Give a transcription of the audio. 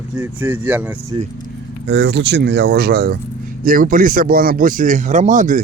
Цієї діяльності злочинні, я вважаю. Якби поліція була на боці громади,